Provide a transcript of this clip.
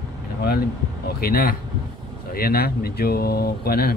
Pinakamalalim. Okay na. So ayan na, medyo kuha na.